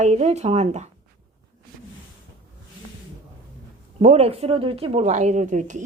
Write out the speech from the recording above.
Y를 정한다. 뭘 X로 둘지 뭘 Y로 둘지.